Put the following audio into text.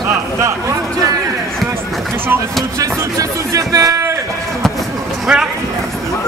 Tak, tak. Przesuń, przesuń, przesuń z jednej! Moja!